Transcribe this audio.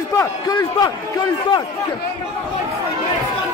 Back! Got his back! Got his back!